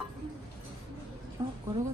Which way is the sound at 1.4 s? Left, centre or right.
Centre.